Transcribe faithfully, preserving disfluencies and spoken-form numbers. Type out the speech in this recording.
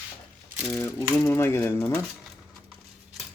Ee, uzunluğuna gelelim hemen.